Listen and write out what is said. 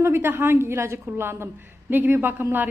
Bir de hangi ilacı kullandım, ne gibi bakımlar